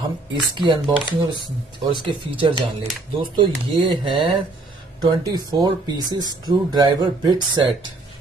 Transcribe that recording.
हम इसकी अनबॉक्सिंग और इसके फीचर जान लें। दोस्तों ये है 24 pieces screw driver bit set.